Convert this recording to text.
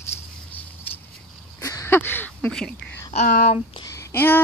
I'm kidding. And.